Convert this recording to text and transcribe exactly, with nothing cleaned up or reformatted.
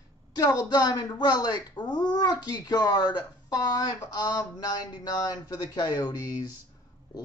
Double Diamond Relic rookie card, five of ninety-nine for the Coyotes.